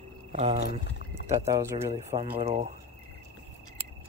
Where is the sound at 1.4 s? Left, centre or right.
Centre.